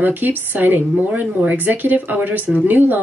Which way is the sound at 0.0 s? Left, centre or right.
Right.